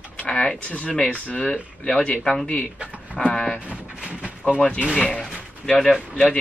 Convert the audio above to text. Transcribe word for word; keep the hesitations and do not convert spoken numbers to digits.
哎，吃吃美食，了解当地，哎，逛逛景点，了了了解。